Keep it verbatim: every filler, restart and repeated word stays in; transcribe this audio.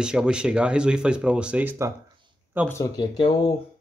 Acabou de chegar, resolvi fazer isso pra vocês, tá? Então, pessoal, aqui, aqui é o